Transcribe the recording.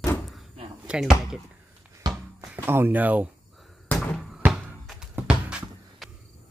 Can't even make it. Oh no.